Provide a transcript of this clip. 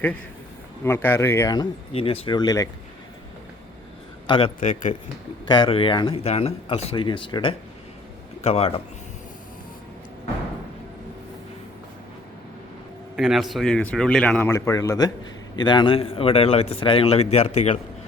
നമ്മൾ കയറുകയാണ് യൂണിവേഴ്സിറ്റിയുടെ ഉള്ളിലേക്ക്, അകത്തേക്ക് കയറുകയാണ്. ഇതാണ് അൾസ്റ്റർ യൂണിവേഴ്സിറ്റിയുടെ കവാടം. അങ്ങനെ അൾസ്റ്റർ യൂണിവേഴ്സിറ്റിയുടെ ഉള്ളിലാണ് നമ്മളിപ്പോഴുള്ളത്. ഇതാണ് ഇവിടെയുള്ള വ്യത്യസ്ത രാജ്യങ്ങളിലെ വിദ്യാർത്ഥികൾ.